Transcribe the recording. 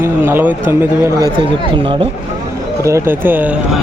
49,000 అయితే చెప్తున్నాడు. రేట్ అయితే.